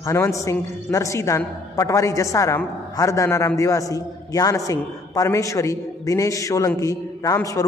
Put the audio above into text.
हनवंत सिंह, नरसीदान, पटवारी जसाराम, हरदानाराम देवासी, ज्ञान सिंह, परमेश्वरी, दिनेश सोलंकी, रामस्वरूप।